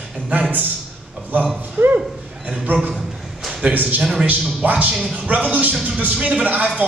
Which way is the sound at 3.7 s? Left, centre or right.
Right.